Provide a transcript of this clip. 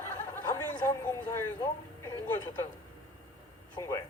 담배인삼공사에서 총괄 줬다는. 총괄.